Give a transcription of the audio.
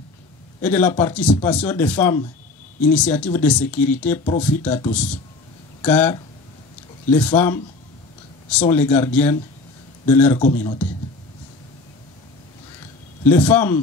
Et de la participation des femmes, initiative de sécurité profite à tous, car les femmes sont les gardiennes de leur communauté. Les femmes.